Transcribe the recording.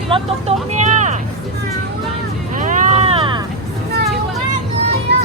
รถตุ๊กๆเนี่ย